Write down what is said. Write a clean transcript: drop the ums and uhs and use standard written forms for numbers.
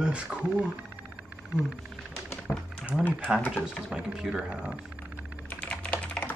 That's cool. How many packages does my computer have?